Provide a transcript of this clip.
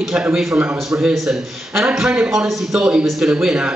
Kept away from it, I was rehearsing, and I kind of honestly thought he was going to win.